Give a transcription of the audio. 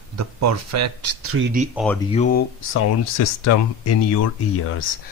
The perfect 3D audio sound system in your ears.